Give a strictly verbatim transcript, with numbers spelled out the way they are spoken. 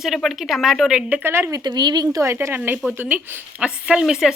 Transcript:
వచ్చేటప్పటికి tomato red colour with వీవింగ్తో అయితే రన్ అయిపోతుంది. అస్సలు మిస్.